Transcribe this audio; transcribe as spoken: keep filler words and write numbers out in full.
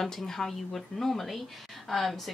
How you would normally. Um, so.